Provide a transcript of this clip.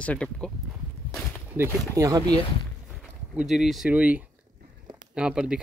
Setup को देखिए, यहाँ भी है गुजरी सिरोही यहाँ पर दिख।